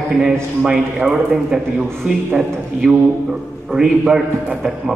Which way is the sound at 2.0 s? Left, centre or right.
Right.